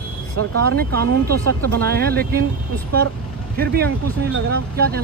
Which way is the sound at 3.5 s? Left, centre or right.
Right.